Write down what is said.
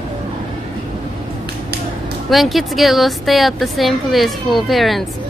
When kids get lost, stay at the same place for parents.